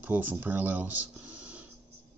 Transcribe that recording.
Pull from parallels.